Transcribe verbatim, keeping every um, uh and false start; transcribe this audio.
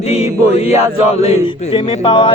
বইয়া জলে। প্রেমে পাওয়া।